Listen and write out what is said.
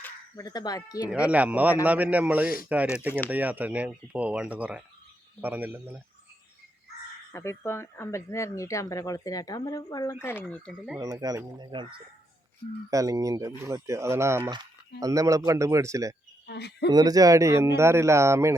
ഇവിടുത്തെ ബാക്കി. അല്ല, അമ്മ വന്നാ പിന്നെ നമ്മള് കാര്യമായിട്ട് ഇങ്ങനത്തെ യാത്ര പോവാണ്ട് കൊറേ പറഞ്ഞില്ല ഇന്നലെ. അപ്പൊ ഇപ്പൊ അമ്പലത്തിൽ നിന്ന് ഇറങ്ങിയിട്ട് അമ്പലക്കുളത്തിലാട്ടോ. അമ്പലം വെള്ളം കലങ്ങിയിട്ടുണ്ടല്ലേ? വെള്ളം കലങ്ങി കാണിച്ചു, കലങ്ങിണ്ട്. എന്ത് പറ്റിയ അതാണ് ആമ. അന്ന് നമ്മളെ കണ്ട് പേടിച്ചില്ലേ? എന്നിട്ട് ചാടി, എന്താ അറിയില്ല, ആമയാണ്.